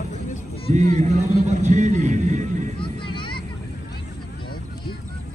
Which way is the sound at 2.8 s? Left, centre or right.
Centre.